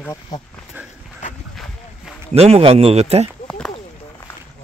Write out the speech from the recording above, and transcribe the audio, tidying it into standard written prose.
넘어간 것 같아?